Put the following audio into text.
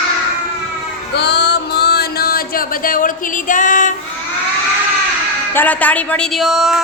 ગ, મ, ન, જ બધા ઓળખી લીધા? ચાલો, તાળી પડી દ્યો.